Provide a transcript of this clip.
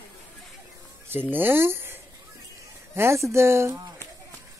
चिन्ने हंस दो।